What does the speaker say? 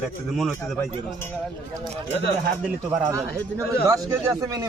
দেখতে মনে হচ্ছে যে বাইকে হাত দিলে তো বাড়া যাবে। 10 কেজি আছে মিনিমাম।